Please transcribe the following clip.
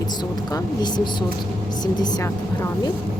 Відсотка, 870 грамів.